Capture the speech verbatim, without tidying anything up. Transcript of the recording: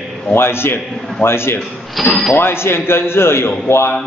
红外线，红外线，红外线跟热有关。